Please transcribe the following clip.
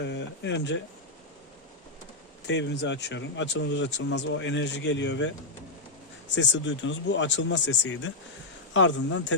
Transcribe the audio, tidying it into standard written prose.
Önce teybimizi açıyorum. Açılır açılmaz o enerji geliyor ve sesi duydunuz. Bu açılma sesiydi. Ardından